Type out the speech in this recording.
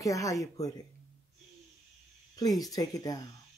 Care how you put it. Please take it down.